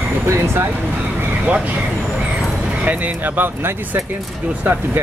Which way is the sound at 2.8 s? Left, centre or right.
Right.